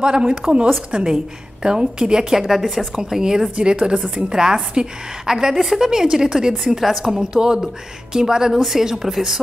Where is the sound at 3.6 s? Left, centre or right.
Right.